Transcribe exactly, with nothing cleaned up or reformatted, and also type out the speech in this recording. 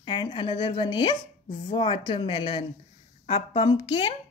and another one is watermelon. A pumpkin